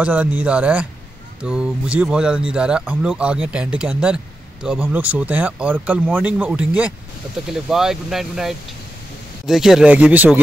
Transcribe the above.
बहुत ज़्यादा नींद आ रहा है, तो मुझे भी बहुत ज़्यादा नींद आ रहा है। हम लोग आ गए टेंट के अंदर, तो अब हम लोग सोते हैं और कल मॉर्निंग में उठेंगे। तब तक के लिए bye, good night, good night. देखिए रैगी भी सो गया।